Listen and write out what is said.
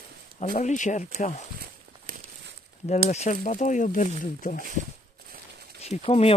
Alla ricerca del serbatoio perduto. Siccome io